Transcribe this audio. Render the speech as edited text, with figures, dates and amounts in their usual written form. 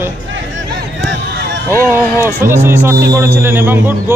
ও হো হো, সোজাসুজি শটটি করেছিলেন এবং গুড।